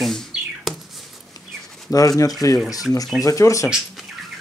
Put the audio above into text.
Даже не отклеивался. Немножко он затерся.